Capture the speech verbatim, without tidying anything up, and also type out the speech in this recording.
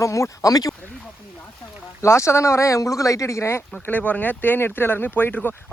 மூ அமைக்கு லாஸ்ட்டாக தானே வரேன், உங்களுக்கு லைட் அடிக்கிறேன். மக்களே பாருங்க, தேன் எடுத்துட்டு எல்லாருமே போயிட்டு இருக்கோம்.